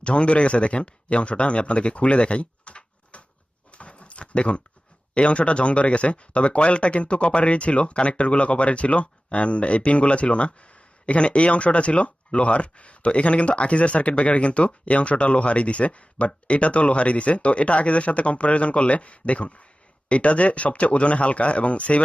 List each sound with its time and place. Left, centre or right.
0.0 s speech: left
3.7 s a sound: left
5.1 s speech: left